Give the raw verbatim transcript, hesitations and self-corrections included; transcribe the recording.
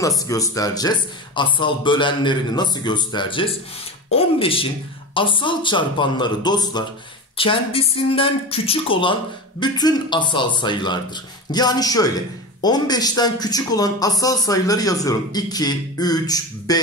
Nasıl göstereceğiz? Asal bölenlerini nasıl göstereceğiz? on beşin asal çarpanları dostlar kendisinden küçük olan bütün asal sayılardır. Yani şöyle, on beşten küçük olan asal sayıları yazıyorum. iki, üç, beş,